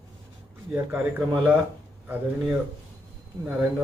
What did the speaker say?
या कार्यक्रमाला आदरणीय नारायणराव.